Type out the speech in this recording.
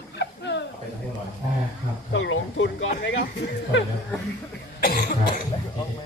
เอาไปทางนู้นหน่อย อ๋อ ครับ ต้องลงทุนก่อนไหมครับ ครับ